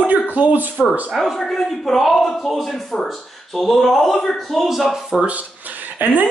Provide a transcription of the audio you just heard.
Your clothes first. I always recommend you put all the clothes in first. So load all of your clothes up first, and then